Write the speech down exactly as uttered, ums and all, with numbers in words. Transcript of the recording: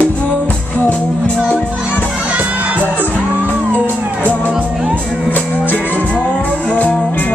Ho, ho, ho. That's how it goes. Just ho, ho.